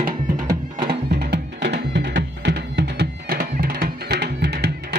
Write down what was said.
(no speech)